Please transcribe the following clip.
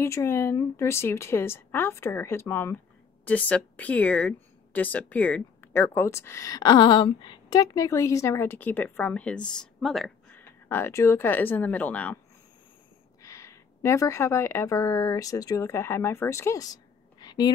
Adrian received his after his mom disappeared, air quotes. Technically, he's never had to keep it from his mother. Juleka is in the middle now. Never have I ever, says Juleka, had my first kiss.